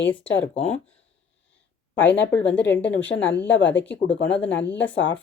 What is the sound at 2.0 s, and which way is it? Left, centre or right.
Speech, centre.